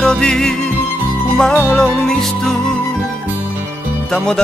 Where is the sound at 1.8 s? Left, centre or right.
Centre.